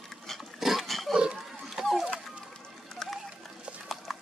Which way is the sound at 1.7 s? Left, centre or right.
Centre.